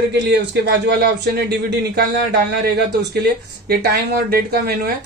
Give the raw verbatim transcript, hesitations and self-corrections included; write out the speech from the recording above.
के लिए। उसके बाजू वाला ऑप्शन है D V D निकालना डालना रहेगा तो उसके लिए। ये टाइम और डेट का मेनू है।